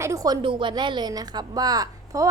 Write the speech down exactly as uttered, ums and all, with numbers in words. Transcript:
ให้ทุกคนดูกันได้เลยนะครับว่าเพราะ